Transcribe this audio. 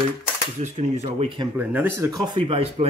We're just going to use our weekend blend. Now this is a coffee-based blend.